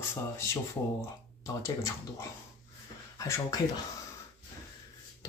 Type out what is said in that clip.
色修复到这个程度，还是 OK 的。